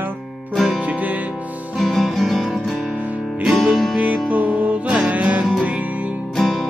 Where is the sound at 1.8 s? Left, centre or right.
Centre.